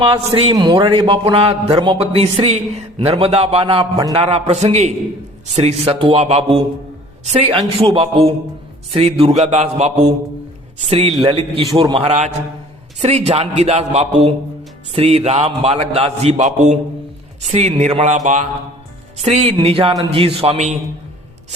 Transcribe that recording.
શ્રી મોરારી બાપુના ધર્મપત્ની શ્રી નર્મદાબાના ભંડારા પ્રસંગે શ્રી સતુઆ બાપુ, શ્રી અંશુ બાપુ, શ્રી દુર્ગાદાસ બાપુ, શ્રી લલિત કિશોર મહારાજ, શ્રી જાનકીદાસ બાપુ, શ્રી રામ બાલકદાસજી બાપુ, શ્રી નિર્મળાબા, શ્રી નિજાનંદજી સ્વામી.